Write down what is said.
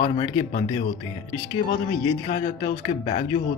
के बंधे होते हैं। इसके बाद हमें ये दिखाया जाता है उसके बैग जो होते